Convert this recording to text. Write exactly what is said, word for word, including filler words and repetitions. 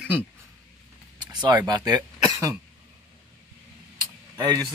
Sorry about that. As you see.